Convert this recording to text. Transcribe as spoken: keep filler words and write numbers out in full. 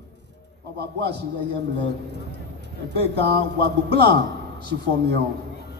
Ọba bu ashi lɛ yɛ mlɛ ebe ka wagbogblã si fɔmiɔ.